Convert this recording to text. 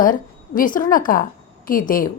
तर विसरू नका की देव.